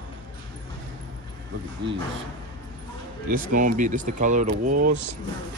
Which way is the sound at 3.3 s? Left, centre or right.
Right.